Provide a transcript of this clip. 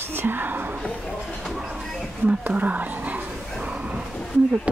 Натуральный. Ну, это.